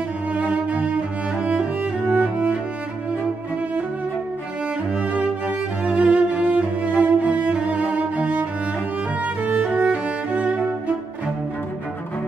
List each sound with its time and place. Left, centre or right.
0.3 s cello: right
1.4 s music: right
5.9 s music: right